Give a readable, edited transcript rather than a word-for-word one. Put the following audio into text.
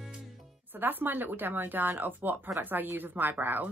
So that's my little demo done of what products I use with my brows.